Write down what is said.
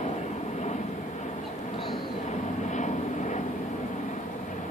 (no speech)